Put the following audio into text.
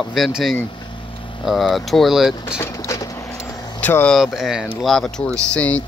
Venting, toilet, tub, and lavatory sink.